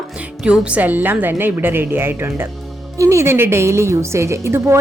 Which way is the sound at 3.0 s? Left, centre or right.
Right.